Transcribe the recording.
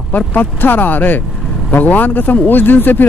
पर पत्थर आ रहे। भगवान कसम उस दिन से फिर।